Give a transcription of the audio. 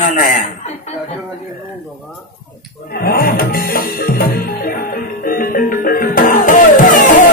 Na ya.